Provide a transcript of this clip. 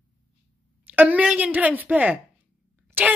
A million times better.